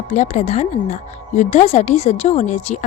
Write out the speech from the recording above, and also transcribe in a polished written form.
आपल्या प्रधानांना युद्धासाठी सज्ज होण्याची.